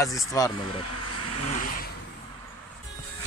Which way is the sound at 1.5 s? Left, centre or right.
Left.